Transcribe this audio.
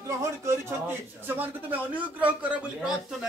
ଗ୍ରହଣ କରିଛନ୍ତି, ସେମାନଙ୍କୁ ତୁମେ ଅନୁଗ୍ରହ କର ବୋଲି ପ୍ରାର୍ଥନା।